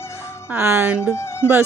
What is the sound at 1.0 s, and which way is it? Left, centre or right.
Speech, left.